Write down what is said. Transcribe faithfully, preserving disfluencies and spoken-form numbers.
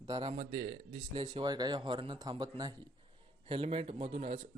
दारामध्ये दिसल्याशिवाय काही हॉर्न थांबत नाही. हेल्मेटमधूनच.